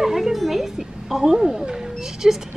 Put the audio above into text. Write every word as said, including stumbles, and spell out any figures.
The heck is Macy? Oh, she just